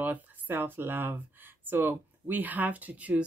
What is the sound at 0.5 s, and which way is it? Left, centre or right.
Speech, right.